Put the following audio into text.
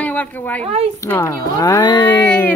Igual que guay. Ay, señor. Ay.